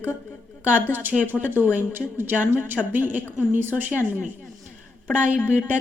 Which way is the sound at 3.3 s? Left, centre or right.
Right.